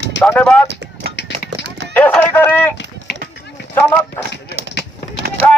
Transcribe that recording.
धन्यवाद। यसै गरी जनक।